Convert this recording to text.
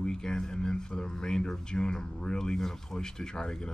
Weekend, and then for the remainder of June, I'm really gonna push to try to get